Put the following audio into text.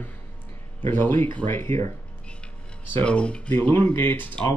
There's a leak right here. So the aluminum gates, it's all